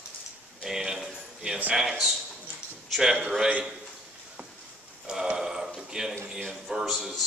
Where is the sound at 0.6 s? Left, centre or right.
Centre.